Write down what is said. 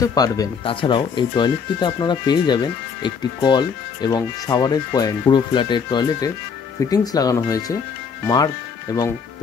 পারবেন। তাছাড়াও এই টয়লেটটিতে আপনারা পেয়ে যাবেন একটি কল এবং শাওয়ারের পয়েন্ট। পুরো ফ্ল্যাটের টয়লেটের ফিটিংস লাগানো হয়েছে মার্ক এবং।